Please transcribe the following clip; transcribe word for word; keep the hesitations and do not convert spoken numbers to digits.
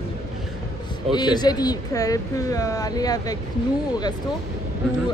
Ok. Et j'ai dit qu'elle peut euh, aller avec nous au resto ou Mhm.